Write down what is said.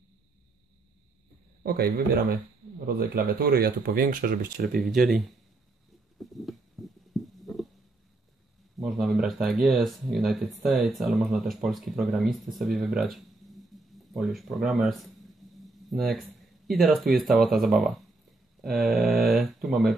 Ok, wybieramy rodzaj klawiatury. Ja tu powiększę, żebyście lepiej widzieli. Można wybrać tak, jak jest, United States, ale można też polski programisty sobie wybrać. Polish Programmers. Next. I teraz tu jest cała ta zabawa. Tu mamy.